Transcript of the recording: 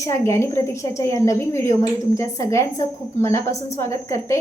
ज्ञानी प्रतीक्षाच्या या नवीन व्हिडिओमध्ये तुमच्या सगळ्यांचं खूप मनापासून स्वागत करते.